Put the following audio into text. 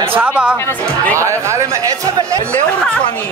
Jeg tager bare. Ej, ej, hvad laver du, Tony?